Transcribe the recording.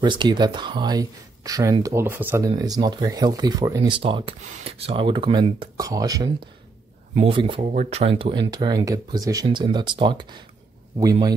Risky. That high trend all of a sudden is not very healthy for any stock. So I would recommend caution moving forward, trying to enter and get positions in that stock. We might.